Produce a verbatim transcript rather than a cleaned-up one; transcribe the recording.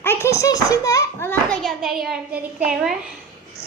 Arkadaşlar, şimdi ona da gönderiyorum dediklerimi.